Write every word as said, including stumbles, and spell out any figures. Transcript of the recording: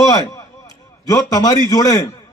હોય, જો તમારી જોડે.